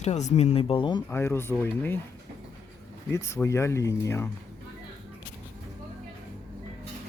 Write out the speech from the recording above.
Змінний балон аерозольний від "Своя лінія".